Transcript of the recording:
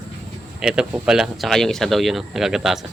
Ito po pala, tsaka yung isa daw yun, oh, nagagatasan.